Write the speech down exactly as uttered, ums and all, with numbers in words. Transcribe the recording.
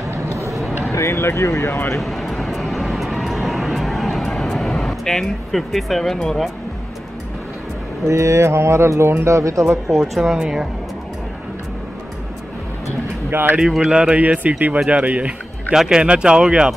Train लगी हुई है हमारी। Ten fifty seven हो रहा है। ये हमारा लोंडा अभी तक पहुंचना नहीं है। गाड़ी बुला रही है, सीटी बजा रही है। क्या कहना चाहोगे आप?